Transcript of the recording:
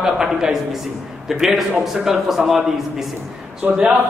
Patigha is missing. The greatest obstacle for samadhi is missing. So therefore,